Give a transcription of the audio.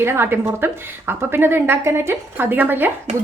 നാട്ടിൻ പുറത്തും. അപ്പോൾ പിന്നെ അത് ഉണ്ടാക്കാനായിട്ട് അധികം വലിയ